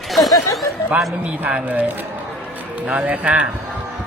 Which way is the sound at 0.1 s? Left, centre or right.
Centre.